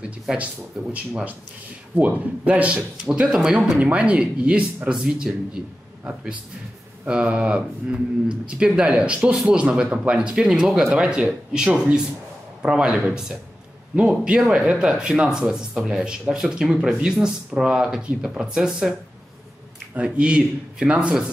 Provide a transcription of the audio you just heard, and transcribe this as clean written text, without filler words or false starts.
Эти качества, это очень важно. Вот. Дальше. Вот это, в моем понимании, и есть развитие людей. Да, то есть, теперь далее. Что сложно в этом плане? Теперь немного давайте еще вниз проваливаемся. Ну, первое – это финансовая составляющая. Да, все-таки мы про бизнес, про какие-то процессы. И финансовая